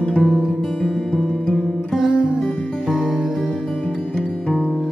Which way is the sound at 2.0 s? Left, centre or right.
Right.